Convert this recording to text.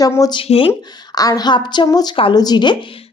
চামচ হিং আর হাফ চামচ কালো জিরে।